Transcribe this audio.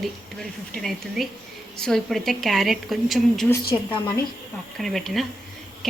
12:15 అవుతుంది. సో ఇప్పుడైతే క్యారెట్ కొంచెం జ్యూస్ చేద్దామని పక్కన పెట్టిన.